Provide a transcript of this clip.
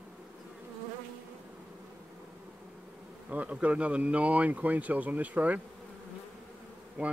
All right, I've got another 9 queen cells on this frame. 1,